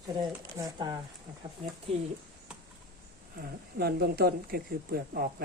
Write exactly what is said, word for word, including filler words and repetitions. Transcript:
จะได้หน้าตานะครับเม็ดที่ ร่อนเบื้องต้นก็คือเปลือกออก